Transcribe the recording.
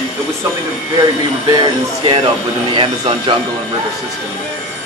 It was something to very be revered and scared of within the Amazon jungle and river system.